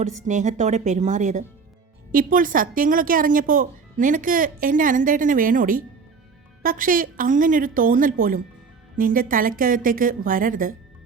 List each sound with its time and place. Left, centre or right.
0.3 s speech: right